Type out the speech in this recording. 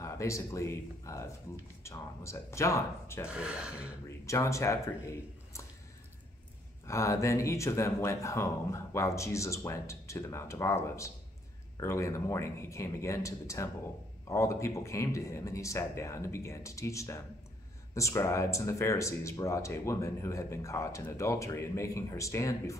Basically, John, was that? John chapter 8, I can't even read. John chapter 8. Then each of them went home while Jesus went to the Mount of Olives. Early in the morning, he came again to the temple. All the people came to him, and he sat down and began to teach them. The scribes and the Pharisees brought a woman who had been caught in adultery, and making her stand before